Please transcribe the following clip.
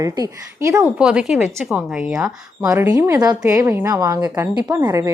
கழட்டி, இதை இப்போதைக்கு வச்சுக்கோங்க ஐயா, மறுபடியும் ஏதாவது தேவைன்னா வாங்க, கண்டிப்பாக நிறைவே.